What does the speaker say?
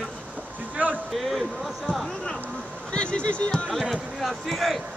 Sí, sí, sí, sí. Dale, continuidad, sigue.